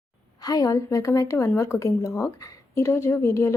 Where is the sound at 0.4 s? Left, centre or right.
Left.